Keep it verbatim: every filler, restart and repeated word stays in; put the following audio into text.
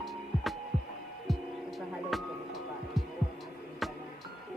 Sa Halloween ko siya pa. As in tanan.